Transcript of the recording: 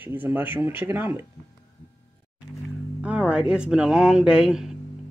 Cheese and mushroom and chicken omelet. All right, it's been a long day.